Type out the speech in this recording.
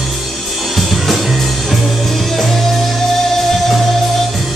In the end.